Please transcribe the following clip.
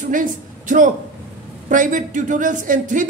Students through private tutorials and 3.